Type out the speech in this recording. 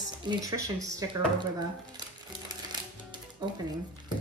Nutrition sticker over the opening.